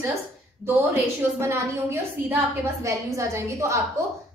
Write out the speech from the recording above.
Just दो ratios बनानी होंगी और सीधा आपके पास वैल्यूज आ जाएंगी, तो आपको।